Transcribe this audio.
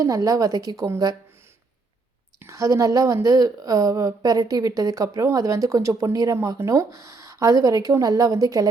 நல்லா வதக்கிக்கோங்க. அது நல்லா வந்து பெரட்டி விட்டதுக்கப்புறம் அது வந்து கொஞ்சம் பொன்னிறமாகணும். அது வரைக்கும் நல்லா வந்து கிளறி.